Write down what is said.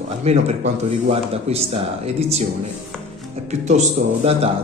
Almeno per quanto riguarda questa edizione, è piuttosto datato.